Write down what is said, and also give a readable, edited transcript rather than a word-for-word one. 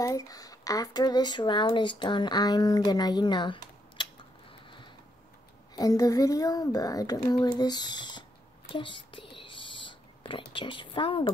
Guys, after this round is done, I'm gonna, you know, end the video, but I don't know where this chest is. But I just found a